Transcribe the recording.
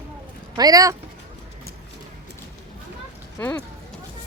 Maira.